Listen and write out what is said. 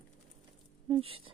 Бачите?